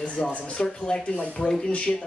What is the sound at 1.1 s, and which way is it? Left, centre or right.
Speech, left.